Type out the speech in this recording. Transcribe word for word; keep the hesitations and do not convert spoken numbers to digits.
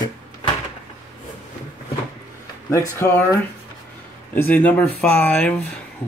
Next car is a number five.